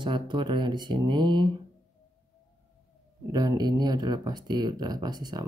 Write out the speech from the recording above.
Satu adalah yang di sini, dan ini adalah pasti udah pasti sama.